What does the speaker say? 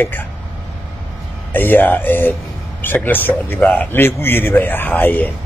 Ayaa rag la socday baa laygu yidhi bay ahaayeen.